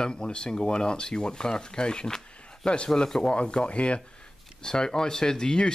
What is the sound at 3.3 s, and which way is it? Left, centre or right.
Speech, left.